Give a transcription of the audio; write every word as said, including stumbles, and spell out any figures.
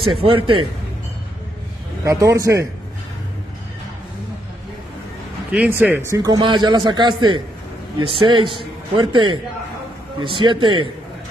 Fuerte. catorce. quince, cinco más, ya la sacaste. dieciséis, fuerte. diecisiete.